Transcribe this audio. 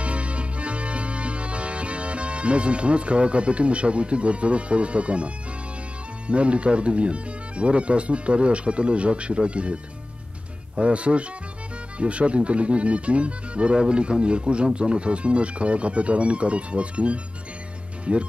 Մեզ ընդունեց քաղաքապետի մշակույթի գործերով խորհրդականը՝ Նելլի Տարդիվիեն, որը 18 տարի աշխատել է Ժակ Շիրակի հետ։ Հայասեր և շատ ինտելիգենտ մի կին, որը ավելի քան 2 ժամ ծանոթացնում էր քաղաքապետարանի կառուցվածքին,